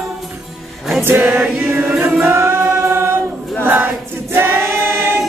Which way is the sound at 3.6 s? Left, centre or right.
Right.